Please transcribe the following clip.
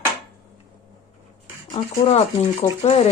Акуратненько.